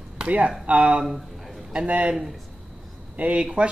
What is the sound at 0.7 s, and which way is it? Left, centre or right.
Speech, right.